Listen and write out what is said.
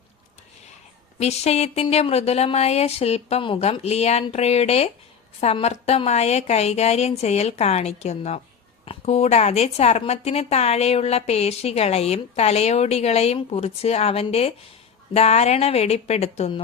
വിഷയത്തിന്റെ മൃദുലമായ ശില്പമുഖം ലിയാൻഡ്രോയുടെ സമർത്ഥമായ കൈകാര്യം ചെയ്യൽ കാണിക്കുന്നു. കൂടാതെ ചർമ്മത്തിന് താഴെയുള്ള പേശികളെയും തലയോട്ടികളെയും കുറിച്ച് അവന്റെ ധാരണ വെളിപ്പെടുത്തുന്നു.